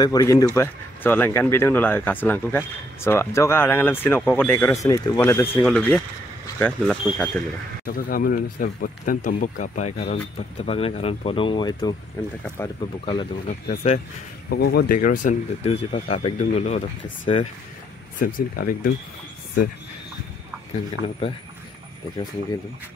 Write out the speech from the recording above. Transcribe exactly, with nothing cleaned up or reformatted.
Porigin dupa so langkan bidung nula kasulangku ka so joga arang alam sin okoko decoration itu bona sin ngolubi ka nulap pun katul toka kamu nuna se bottan tombok kapai karon patta bagna karon podong itu enta kapar pe bukala dung se okoko decoration du jipa kabek dung nulo odok se semsin kabek dung se kan kan apa decoration gitu.